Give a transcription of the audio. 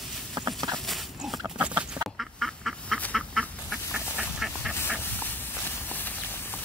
(no speech)